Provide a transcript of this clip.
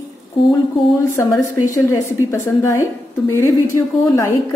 Cool cool summer special recipe पसंद आए तो मेरे वीडियो को लाइक।